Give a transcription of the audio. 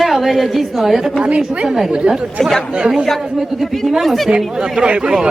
Але я дійсно, я так розумію, що це мерія, так? Тому зараз ми туди піднімемося.